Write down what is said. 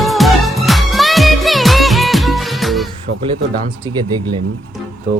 তো সকলে তো ডান্সটিকে দেখলেন, তো।